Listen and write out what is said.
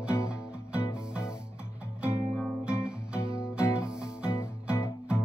(no speech)